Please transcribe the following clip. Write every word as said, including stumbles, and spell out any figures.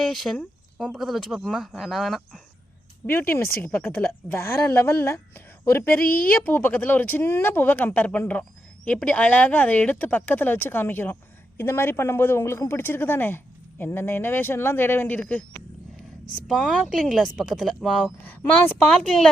உன் பக்கத்தில் வச்சு பார்ப்போமா? வேணாம் வேணாம். பியூட்டி மிஸ்டேக் பக்கத்தில் வேறு லெவலில் ஒரு பெரிய பூ பக்கத்தில் ஒரு சின்ன பூவை கம்பேர் பண்ணுறோம். எப்படி அழகாக அதை எடுத்து பக்கத்தில் வச்சு காமிக்கிறோம். இந்த மாதிரி பண்ணும்போது உங்களுக்கும் பிடிச்சிருக்கு தானே? என்னென்ன இன்னோவேஷன்லாம் தேட வேண்டியிருக்கு. ஸ்பார்க்லிங் கிளாஸ் பக்கத்தில், வாவ் மா, ஸ்பார்க்லிங்.